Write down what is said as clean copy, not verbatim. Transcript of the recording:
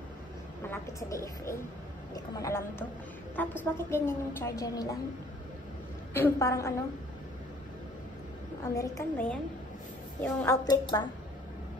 Malapit sa DFA. Hindi ko man alam to. Tapos bakit ganyan yung charger nila? Parang ano, American ba yan? Yung outlet ba?